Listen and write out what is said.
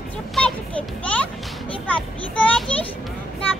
Чупайчики вверх и подписывайтесь на.